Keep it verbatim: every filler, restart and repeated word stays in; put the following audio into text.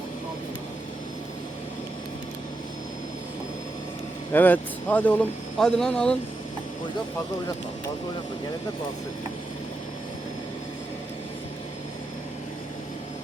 Evet. Hadi oğlum. Hadi lan alın. Oynat, fazla oynatma. Fazla oynatma. Genelde kalsın.